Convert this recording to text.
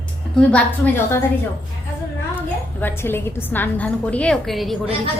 তুমি বাথরুমে যাও, তাড়াতাড়ি যাও। এবার ছেলেকে একটু স্নান ধান করিয়ে ওকে রেডি করে দিতে।